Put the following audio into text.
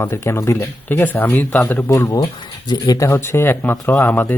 আমাদের কেন দিলেন, ঠিক আছে? আমি তাদের বলবো যে এটা হচ্ছে একমাত্র আমাদের।